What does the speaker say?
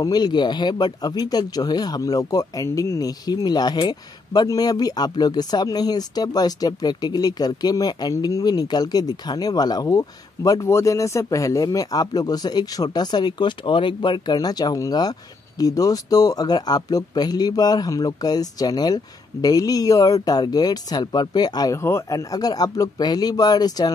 मिल गया है, बट अभी तक जो है हम लोग को एंडिंग नहीं मिला है। बट मैं अभी आप लोगों के सामने ही step by step practically करके मैं एंडिंग भी निकाल के दिखाने वाला हूँ। बट वो देने से पहले मैं आप लोगों से एक छोटा सा रिक्वेस्ट और एक बार करना चाहूँगा कि दोस्तों अगर आप लोग पहली बार हम लोग का इस channel daily your targets helper पे आए हो एंड अगर आप लोग पहली बार इस चैनल।